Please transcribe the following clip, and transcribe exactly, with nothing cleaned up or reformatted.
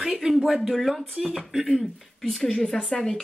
Pris une boîte de lentilles puisque je vais faire ça avec.